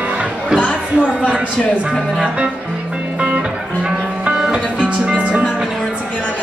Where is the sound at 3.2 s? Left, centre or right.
Right.